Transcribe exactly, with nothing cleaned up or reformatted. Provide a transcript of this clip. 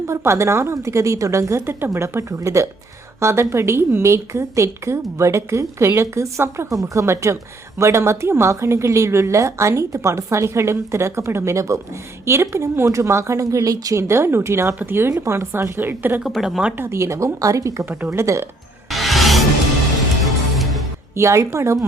December பதினாறாம் தேதி தொடங்க திட்டமிடப்பட்டுள்ளது. அதன்படி மேற்கு, தெற்கு, வடக்கு, கிழக்கு, சப்ரகமுக மற்றும் வடமத்திய மாகாணங்களில் உள்ள அனைத்து பாடசாலைகளும் திறக்கப்படும் எனவும், இருப்பினும் மூன்று மாகாணங்களைச் சேர்ந்த நூற்றி நாற்பத்தி ஏழு பாடசாலைகள் திறக்கப்பட மாட்டாது எனவும் அறிவிக்கப்பட்டுள்ளது. யாழ்ப்பாணம்.